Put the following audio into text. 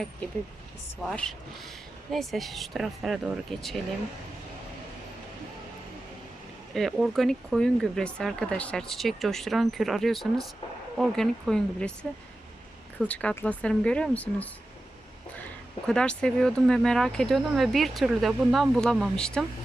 Gibi bir his var. Neyse, şu taraflara doğru geçelim. Organik koyun gübresi arkadaşlar. Çiçek coşturan kür arıyorsanız organik koyun gübresi. Kılçık atlaslarımı görüyor musunuz? O kadar seviyordum ve merak ediyordum ve bir türlü de bundan bulamamıştım.